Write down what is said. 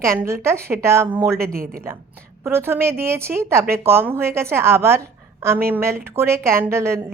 ক্যান্ডেলটা সেটা মোল্ডে দিয়ে দিলাম। প্রথমে দিয়েছি, তারপরে কম হয়ে গেছে, আবার আমি মেল্ট করে ক্যান্ডেল।